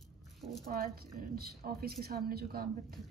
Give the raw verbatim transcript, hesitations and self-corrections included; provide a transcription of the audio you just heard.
वो पांच ऑफिस के सामने जो काम करते थे।